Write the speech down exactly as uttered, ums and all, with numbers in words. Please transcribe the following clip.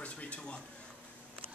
Three, two, one.